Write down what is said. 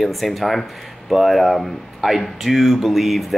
At the same time, but I do believe that.